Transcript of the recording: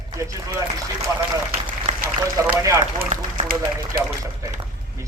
याची सुद्धा निश्चितपणानं आपण सर्वांनी आठवण ठेवून पुढे जाण्याची आवश्यकता आहे. मी.